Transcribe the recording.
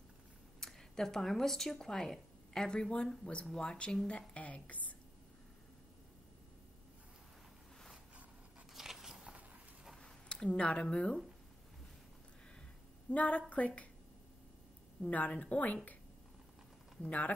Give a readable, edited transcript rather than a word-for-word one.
The farm was too quiet. Everyone was watching the eggs. Not a moo, not a click, not an oink, not a